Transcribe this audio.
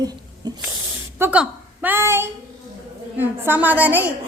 പൊക്കോ, ബൈ. സമാധാനായി.